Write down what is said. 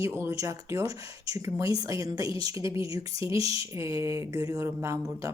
Olacak diyor. Çünkü Mayıs ayında ilişkide bir yükseliş görüyorum ben burada.